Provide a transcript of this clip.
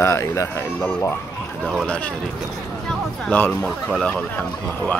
لا إله إلا الله وحده لا شريك له، له الملك وله الحمد وهو.